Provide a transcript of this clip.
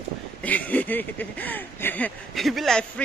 E be like free.